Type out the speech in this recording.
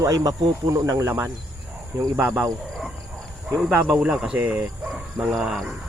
Ay mapupuno ng laman yung ibabaw. Yung ibabaw lang kasi mga